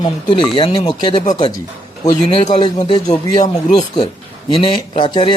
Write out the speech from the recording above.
ममतुले यांनी मुख्याध्यापकाची व ज्युनियर कॉलेजमध्ये जोबिया मुगरोसकर हिने प्राचार्य.